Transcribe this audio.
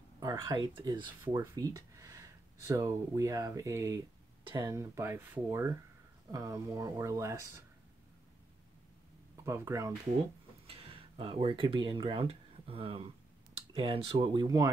Our height is 4 feet, so we have a 10 by 4, more or less, above ground pool, or it could be in ground. And so what we want